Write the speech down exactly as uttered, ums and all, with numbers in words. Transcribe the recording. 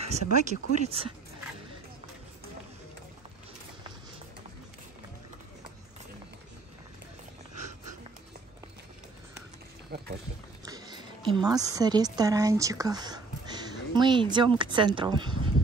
Собаки, курицы. И масса ресторанчиков. Мы идем к центру.